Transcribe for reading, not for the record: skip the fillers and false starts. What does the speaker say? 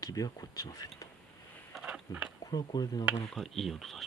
キビはこっちのセット。うん、これはこれでなかなかいい音出し